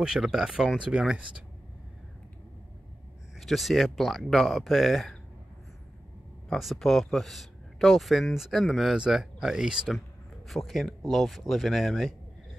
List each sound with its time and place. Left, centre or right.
0.0 s speech: centre
3.3 s speech: centre
6.5 s speech: centre
8.9 s speech: centre
10.5 s speech: centre